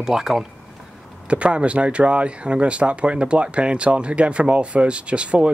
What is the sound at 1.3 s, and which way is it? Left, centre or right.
Speech, right.